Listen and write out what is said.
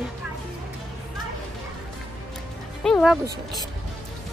Vem logo, gente.